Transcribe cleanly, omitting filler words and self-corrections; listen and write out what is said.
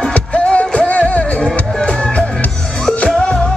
Hey, hey, hey.